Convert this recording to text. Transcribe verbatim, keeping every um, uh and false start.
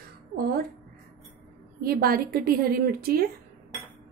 और ये बारीक कटी हरी मिर्ची है।